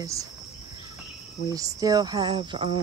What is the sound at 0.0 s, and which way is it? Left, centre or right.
Speech, centre.